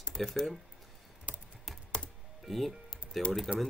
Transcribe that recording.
F y teóricamente.